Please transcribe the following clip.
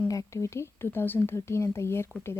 Activity 2013 ಅಂತ year ಕೊಟ್ಟಿದ್ದಾರೆ.